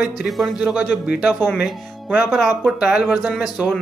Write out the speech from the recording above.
3.0 का जो beta form है वो यहाँ पर आपको ट्रायल वर्जन में शो